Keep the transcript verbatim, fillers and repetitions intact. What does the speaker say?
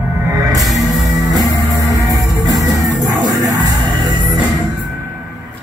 (no speech)